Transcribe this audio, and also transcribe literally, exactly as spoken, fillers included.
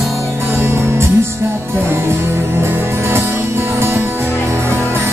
To stop the world.